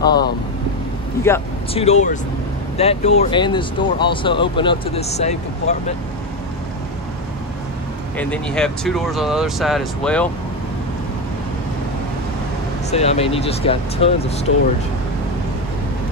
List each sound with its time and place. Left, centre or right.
0.0 s speech: centre
8.2 s speech: centre
12.9 s speech: centre